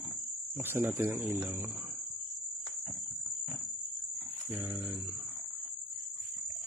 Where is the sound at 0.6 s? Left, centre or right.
Centre.